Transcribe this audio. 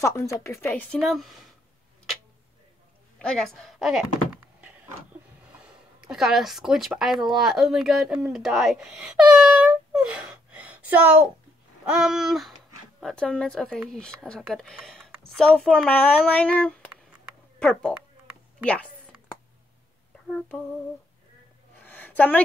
Softens up your face, you know? I guess. Okay. I gotta squinch my eyes a lot. Oh my god, I'm gonna die. So, what, 7 minutes? Okay, that's not good. So for my eyeliner, purple. Yes. Purple. So I'm gonna